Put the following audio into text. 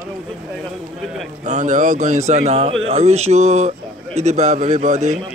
And they're all going inside now. I wish you Eid Barak, everybody.